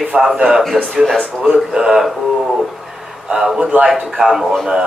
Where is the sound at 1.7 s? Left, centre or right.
Centre.